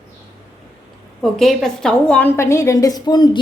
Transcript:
Okay, இப்போ stove on பண்ணி 2 spoon.